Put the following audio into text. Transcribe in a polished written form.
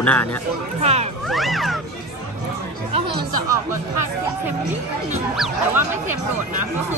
น่าเนี้ย ใช่ ก็คือมันจะออกรสชาติเค็มๆนิดนึงแต่ว่าไม่เค็มโดดนะก็คือ